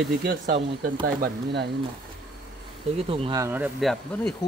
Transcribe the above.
Thì kiếc xong chân tay bẩn như này nhưng mà thấy cái thùng hàng nó đẹp đẹp vẫn phải khui.